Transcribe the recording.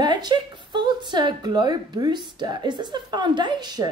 Magic Filter Glow Booster. Is this a foundation?